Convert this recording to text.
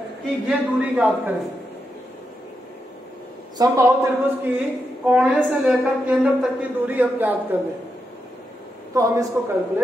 कि ये दूरी ज्ञात करें, समबाहु त्रिभुज की कोने से लेकर केंद्र तक की दूरी हम ज्ञात कर लें, तो हम इसको कैलकुलेट।